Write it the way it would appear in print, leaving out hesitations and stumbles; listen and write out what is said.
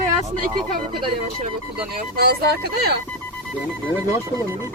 Hayatında ilk defa bu kadar yavaş araba kullanıyor. Nazlı arkada ya. Zeynep yavaş kullanıyor.